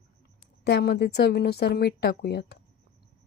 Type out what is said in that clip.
त्यामध्ये चवीनुसार मीठ टाकूयात.